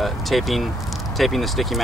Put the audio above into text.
Taping the sticky